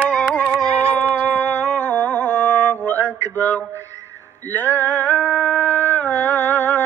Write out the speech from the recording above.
الله أكبر. لا.